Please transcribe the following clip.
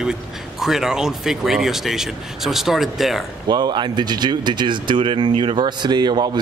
We would create our own fake radio station. So it started there. Wow, and did you just do it in university, or what was